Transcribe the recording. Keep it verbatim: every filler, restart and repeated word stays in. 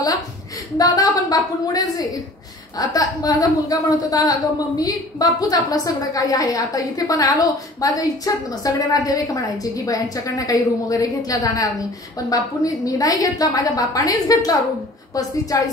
दादा आपण बापूंमुळेच आहे. आता माझा मुलगा म्हणत होता, अगं मम्मी बापूच आपलं सगळं काही आहे. आता इथे पण आलो, माझ्या इच्छा सगळे नातेवाईक म्हणायचे की यांच्याकडनं काही रूम वगैरे घेतल्या जाणार नाही, पण बापूंनी मी नाही घेतला, माझ्या बापानेच घेतला रूम. पस्तीस चाळीस.